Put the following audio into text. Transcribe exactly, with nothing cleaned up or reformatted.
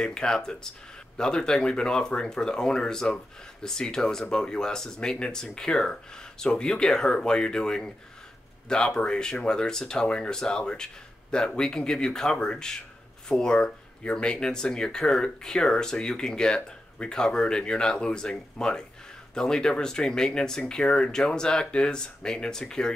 Captains. The other thing we've been offering for the owners of the Sea Tows and Boat U S is maintenance and cure. So if you get hurt while you're doing the operation, whether it's a towing or salvage, that we can give you coverage for your maintenance and your cure, cure so you can get recovered and you're not losing money. The only difference between maintenance and cure and Jones Act is maintenance and cure,